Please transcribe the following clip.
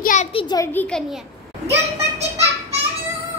की आरती जल्दी करनी है। गणपति बाप्पा।